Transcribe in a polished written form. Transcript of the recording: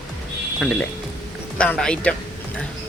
കണ്ടില്ലേ, ഇതാണ് ഐറ്റം.